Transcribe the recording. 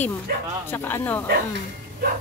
Tsaka ano.